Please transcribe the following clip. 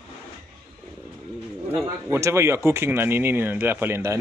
Whatever you are cooking na nini inaendelea pale ndani.